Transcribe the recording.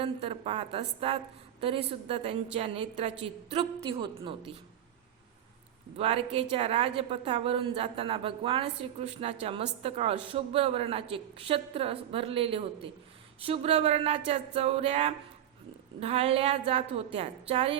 निरंतर पाहत असतात, तरीसुद्धा त्यांच्या नेत्राची तृप्ती होत नव्हती. द्वारकेच्या राजपथावरून जाताना भगवान श्रीकृष्णाच्या मस्तकावर शुभ्र वर्णाचे क्षत्र भरलेले होते. शुभ्र वर्णाच्या चौऱ्या ढाळल्या जात होत्या. चारी.